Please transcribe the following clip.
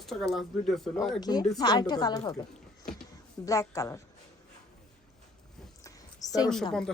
টাকা last video ছিল, একদম ডিসকাউন্ট। আরেকটা কালার হবে, black colour, same দাম। 1350।